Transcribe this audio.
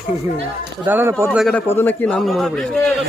দাঁড়া না, পতাকাটা কত না কি নাম মনে পড়ে।